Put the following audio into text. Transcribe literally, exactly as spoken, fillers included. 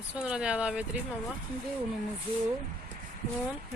Sonra nə əlavə edirik mama? İndi unumuzu Un.